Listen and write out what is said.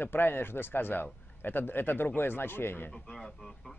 Правильно, что ты сказал. Это другое значение. Это, да, это.